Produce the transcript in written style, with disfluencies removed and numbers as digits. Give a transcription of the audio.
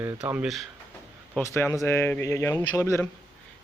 Tam bir posta, yalnız yanılmış olabilirim.